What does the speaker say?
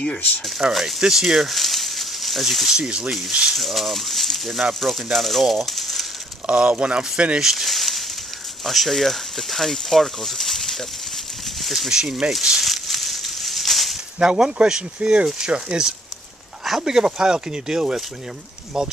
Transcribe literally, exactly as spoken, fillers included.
Years. All right, this here, as you can see, is leaves. Um, they're not broken down at all. Uh, when I'm finished, I'll show you the tiny particles that this machine makes. Now, one question for you Sure. is, how big of a pile can you deal with when you're mulching?